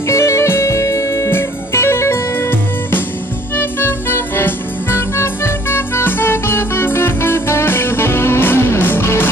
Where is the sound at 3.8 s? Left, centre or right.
Left.